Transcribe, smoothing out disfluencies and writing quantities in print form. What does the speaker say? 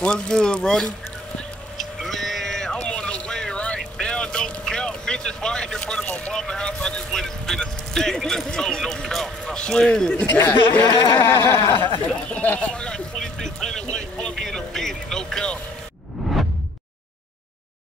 What's good, Brody? Man, I'm on the way right now. No cap. Bitches fighting in front of my mama's house. I just went and spent a stack in the store. No cap. Not playing. Shit. Yeah. I got 2,600 waiting for me in a bitty. No cap.